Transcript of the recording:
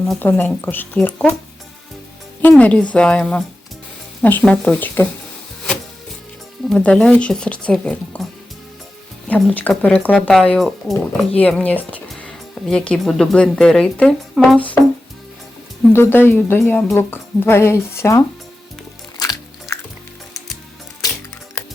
На тоненьку шкірку і нарізаємо на шматочки, видаляючи серцевинку. Яблучка перекладаю у ємність, в якій буду блендерити масу. Додаю до яблук 2 яйця.